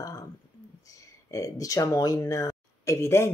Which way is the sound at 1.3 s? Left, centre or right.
Left.